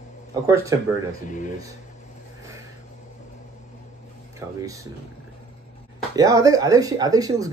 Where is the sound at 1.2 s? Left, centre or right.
Left.